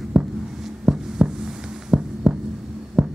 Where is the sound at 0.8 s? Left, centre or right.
Centre.